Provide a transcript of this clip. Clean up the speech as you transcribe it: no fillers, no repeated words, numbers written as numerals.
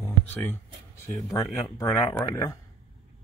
See it burnt out right there.